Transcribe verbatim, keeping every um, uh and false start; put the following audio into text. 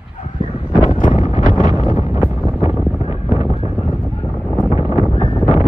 (no speech)